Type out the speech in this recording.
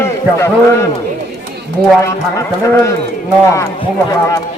เจ้าเพิ่น บวงถังเจริญน้องผู้ล่วงลับ